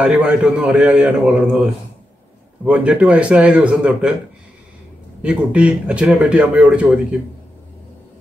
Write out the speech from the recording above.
കാര്യമായിട്ടൊന്നും അറിയാതെയാണ് വളർന്നത്. അപ്പോൾ 5-8 വയസ്സായ ദിവസം തൊട്ട് ഈ കുട്ടി അച്ഛനെ പറ്റി അമ്മയോട് ചോദിക്കും.